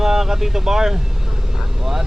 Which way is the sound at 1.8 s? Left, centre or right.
Centre.